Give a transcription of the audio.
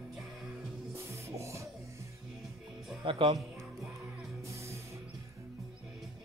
Na komm.